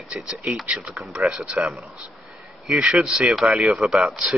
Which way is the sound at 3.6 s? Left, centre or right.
Centre.